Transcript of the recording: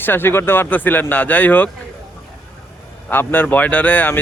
বিশ্বাসই করতে পারতেছিলেন না। যাই হোক, আপনার ভয়টারে আমি।